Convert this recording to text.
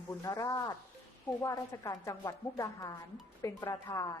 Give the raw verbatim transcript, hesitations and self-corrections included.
บุญราช ผู้ว่าราชการจังหวัดมุกดาหาร เป็นประธาน